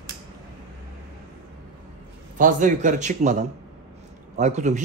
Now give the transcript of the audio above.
Fazla yukarı çıkmadan Aykut'um.